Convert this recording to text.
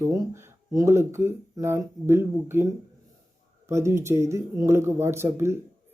உங்களுக்கு நான் பில் புக்கின் பதிவு செய்து உங்களுக்கு வாட்ஸ்அப்பில்.